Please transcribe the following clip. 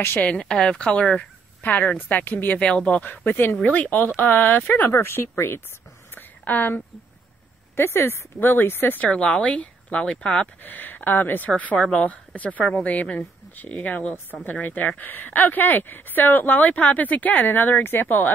Of color patterns that can be available within really a fair number of sheep breeds. This is Lily's sister, Lolly. Lollipop is her formal name, and you got a little something right there. Okay, so Lollipop is again another example.